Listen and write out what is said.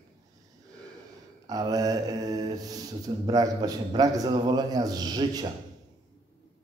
Ale ten brak, właśnie brak zadowolenia z życia.